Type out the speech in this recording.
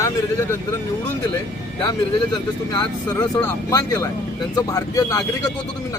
मिरजेच्या जनतेनं निवडून दिले, त्या मिरजेच्या जनतेस तुम्ही आज सरळ सरळ अपमान केलाय. त्यांचं भारतीय नागरिकत्व तुम्ही.